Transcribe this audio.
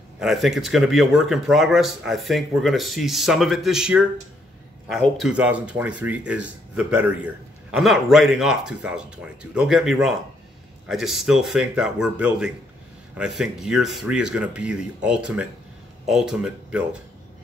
And I think it's going to be a work in progress. I think we're going to see some of it this year. I hope 2023 is the better year. I'm not writing off 2022. Don't get me wrong. I just still think that we're building. And I think year three is going to be the ultimate, ultimate build.